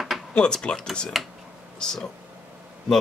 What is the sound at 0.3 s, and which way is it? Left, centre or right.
Speech, centre.